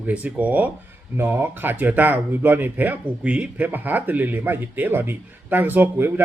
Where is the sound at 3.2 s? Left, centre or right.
Centre.